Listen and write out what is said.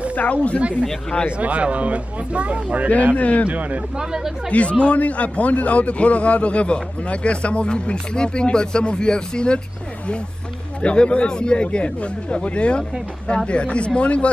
1,000 feet high. Smile, Owen. Then this morning I pointed out the Colorado River, and I guess some of you have been sleeping, but some of you have seen it. Yes. The river is here again, over there and there. This morning was